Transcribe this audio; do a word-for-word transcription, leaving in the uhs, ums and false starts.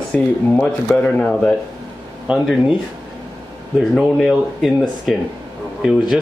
See much better now that underneath there's no nail in the skin. It was just